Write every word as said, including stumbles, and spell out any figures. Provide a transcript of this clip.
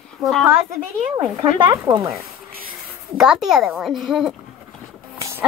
We'll pause the video and come back when we're got the other one.